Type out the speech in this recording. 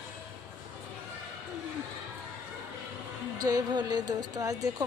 जय भोले दोस्तों, आज देखो।